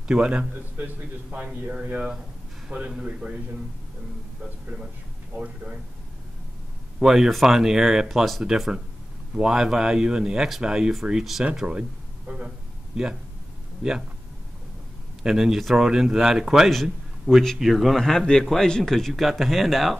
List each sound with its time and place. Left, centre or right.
0.1 s speech: centre
0.7 s a man's voice: right
1.7 s speech: centre
5.3 s speech: centre
7.0 s speech: centre
12.4 s a sound: centre
13.8 s speech: centre
15.2 s a man's voice: centre